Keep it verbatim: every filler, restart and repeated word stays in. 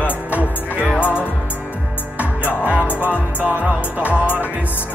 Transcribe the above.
Puhkeaa ja aamu kantaa rautahaarniskaa.